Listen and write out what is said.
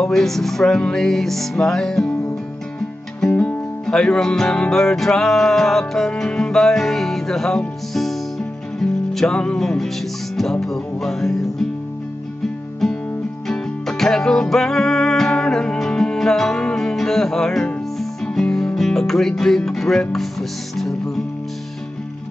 Always a friendly smile. I remember dropping by the house. John, won't you stop a while? A kettle burning on the hearth, a great big breakfast to boot.